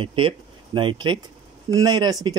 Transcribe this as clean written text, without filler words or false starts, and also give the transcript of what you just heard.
Tip, New trick, New recipe.